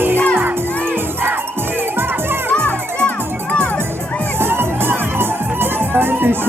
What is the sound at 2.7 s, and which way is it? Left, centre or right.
Music, left.